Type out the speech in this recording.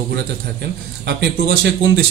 বগুড়াতে থাকেন। আপনি প্রবাসে কোন দেশে?